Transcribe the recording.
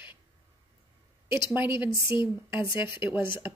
It might even seem as if it was a